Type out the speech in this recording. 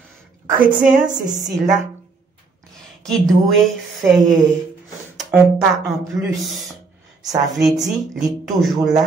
Kretyen an se sila ki dwe fè on pa anplis. Sa vle di li toujou la.